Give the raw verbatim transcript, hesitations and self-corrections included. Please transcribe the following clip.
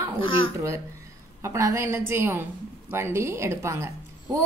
ஊதி விட்டுருவார். அப்படின்னா தான் என்ன செய்யும், வண்டி எடுப்பாங்க.